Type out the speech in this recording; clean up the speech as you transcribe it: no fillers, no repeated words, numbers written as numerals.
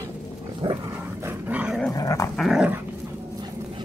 (no speech)